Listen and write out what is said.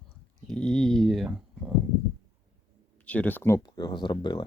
І через кнопку його зробили.